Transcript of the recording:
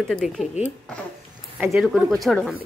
तो देखेगी। अच्छा रुको रुको, छोड़ो हम।